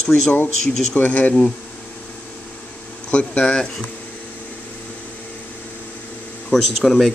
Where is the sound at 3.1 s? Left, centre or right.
Left.